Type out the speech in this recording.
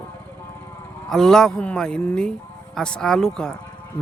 আল্লাহুম্মা ইন্নি আসআলুকা।